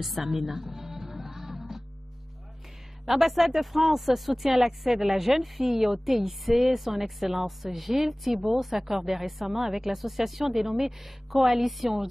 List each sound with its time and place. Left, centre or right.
0.0 s music: centre
3.1 s speech: centre